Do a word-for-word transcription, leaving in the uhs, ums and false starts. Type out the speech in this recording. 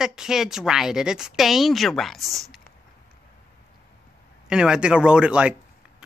The kids ride it. It's dangerous. Anyway, I think I rode it like